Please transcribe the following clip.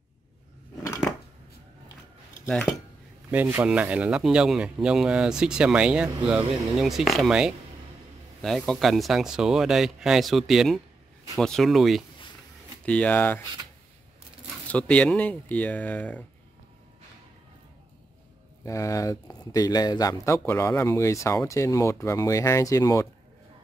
Đây, bên còn lại là lắp nhông này, nhông xích xe máy nhá, vừa với nhông xích xe máy. Đấy, có cần sang số ở đây, hai số tiến, một số lùi. Thì số tiến ấy, thì tỷ lệ giảm tốc của nó là 16/1 và 12/1.